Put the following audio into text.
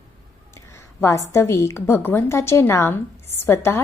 वास्तविक भगवंताचे नाम स्वतः.